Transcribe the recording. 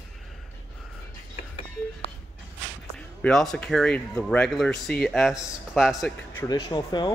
We also carried the regular CS Classic traditional film.